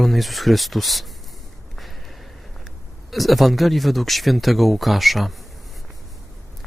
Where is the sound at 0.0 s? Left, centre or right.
Centre.